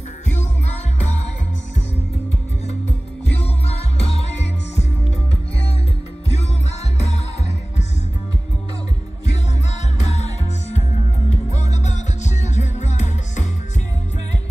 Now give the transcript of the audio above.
Human rights. Human rights. Yeah. Human rights. Oh, human rights. What about the children rights? Children.